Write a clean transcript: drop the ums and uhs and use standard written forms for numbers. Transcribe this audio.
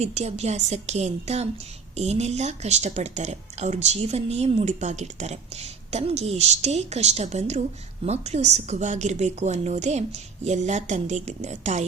ವಿದ್ಯಾಭ್ಯಾಸಕ್ಕೆ ಅಂತ ಏನೆಲ್ಲ ಕಷ್ಟಪಡ್ತಾರೆ, ಅವ್ರ ಜೀವನ್ನೇ ಮುಡಿಪಾಗಿಡ್ತಾರೆ. ತಮಗೆ ಎಷ್ಟೇ ಕಷ್ಟ ಬಂದರೂ ಮಕ್ಕಳು ಸುಖವಾಗಿರಬೇಕು ಅನ್ನೋದೇ ಎಲ್ಲ ತಂದೆ ತಾಯಿ.